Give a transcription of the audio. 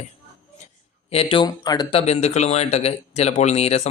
ഏറ്റവും അടുത്ത ബന്ധുക്കളുമായിട്ടൊക്കെ ചിലപ്പോൾ നീരസം.